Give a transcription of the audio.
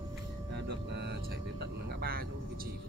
Được chảy đến tận ngã ba chỗ Việt Trì.